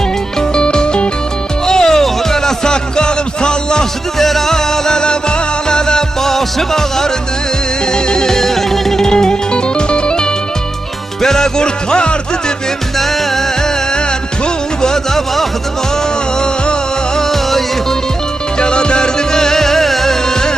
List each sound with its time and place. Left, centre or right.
0.4 s music: left
4.2 s music: centre; by 10.2 s left
11.2 s music: centre
14.8 s music: centre
17.2 s music: centre
18.6 s music: left